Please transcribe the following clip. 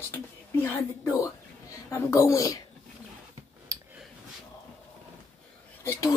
Behind the door. I'm going. Let's do